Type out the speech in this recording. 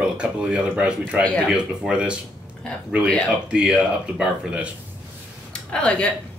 A couple of the other bars we tried in videos before this really up the bar for this. I like it.